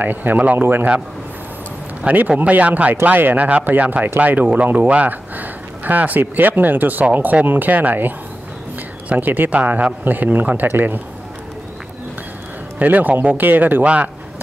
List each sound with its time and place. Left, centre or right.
0.0 s speech: right
2.0 s speech: right
9.2 s speech: right
12.7 s speech: right